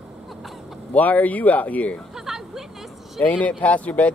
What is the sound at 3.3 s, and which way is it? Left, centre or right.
Speech, left.